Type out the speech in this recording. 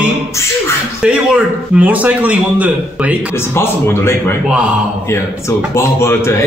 They were motorcycling on the lake. It's possible on the lake, right? Wow. Yeah. So wow, but the